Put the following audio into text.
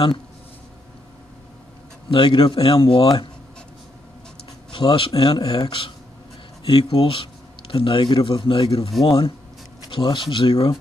Negative my plus nx equals the negative of negative 1 plus 0.